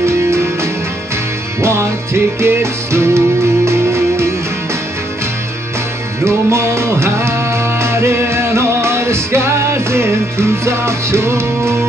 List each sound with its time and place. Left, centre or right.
0.0 s music: right
6.2 s music: right